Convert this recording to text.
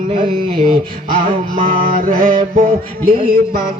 আমার বলি।